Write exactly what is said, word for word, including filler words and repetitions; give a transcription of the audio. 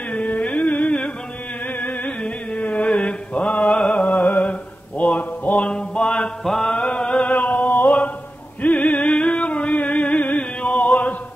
Ο των πατέρων Κύριος.